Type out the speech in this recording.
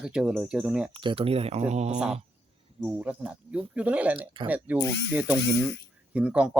ก็เจอเลยเจอตรงเนี้ย เจอตรงนี้เลยอ๋อ เจอปราสาท อยู่ลักษณะอยู่ตรงนี้แหละเนี่ย ครับ เนี่ยอยู่เนี่ยตรงหินกอง